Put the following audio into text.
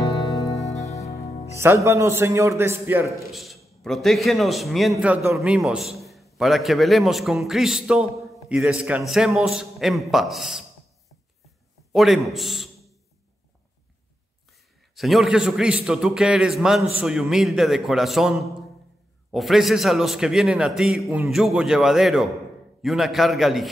Sálvanos, Señor, despiertos, protégenos mientras dormimos, para que velemos con Cristo y descansemos en paz. Oremos. Señor Jesucristo, tú que eres manso y humilde de corazón, ofreces a los que vienen a ti un yugo llevadero y una carga ligera.